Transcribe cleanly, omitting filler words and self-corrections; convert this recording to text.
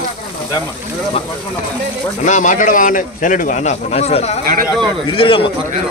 అన్నా మాట్లాడవా అన్న సైలెంట్గా అన్న నాగేశ్వర ఇటు తిరగమ్మా.